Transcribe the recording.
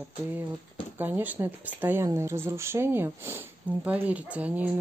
И вот, конечно, это постоянное разрушение. Не поверите, они